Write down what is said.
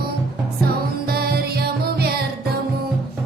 సౌందర్యము వ్యర్థము.